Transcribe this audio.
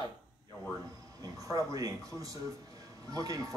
We're incredibly inclusive, looking for.